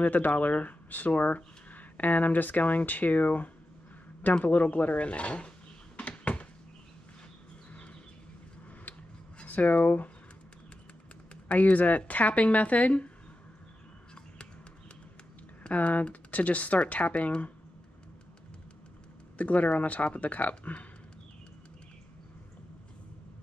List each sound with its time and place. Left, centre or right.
0.0 s speech: left
4.5 s speech: left
5.9 s a sound: left
9.4 s speech: left
11.4 s speech: left
15.6 s speech: left
19.3 s speech: left